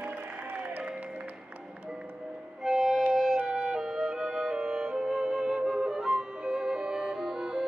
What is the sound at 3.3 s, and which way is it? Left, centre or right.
Music, centre.